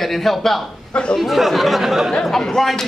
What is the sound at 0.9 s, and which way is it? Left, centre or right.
Speech, left.